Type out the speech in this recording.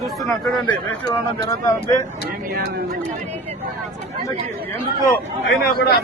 చూస్తున్నాం చూడండి, వేస్ట్ ఉండడం జరుగుతా ఉంది. ఎందుకు అయినా కూడా.